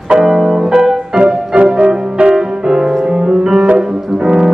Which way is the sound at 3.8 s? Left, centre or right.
Right.